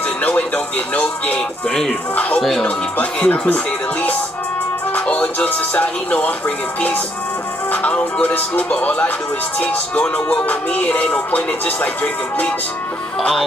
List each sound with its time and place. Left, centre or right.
0.2 s music: left
1.7 s speech: centre
2.1 s music: left
4.9 s speech: left
7.9 s music: left